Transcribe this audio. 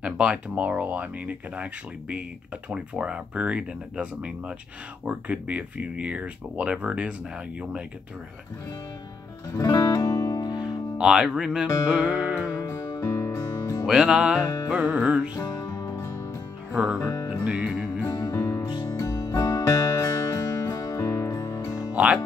And by tomorrow, I mean it could actually be a 24-hour period, and it doesn't mean much, or it could be a few years, but whatever it is now, you'll make it through it. I remember when I first heard the news. I